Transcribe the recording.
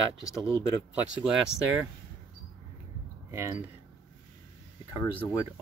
Got just a little bit of plexiglass there, and it covers the wood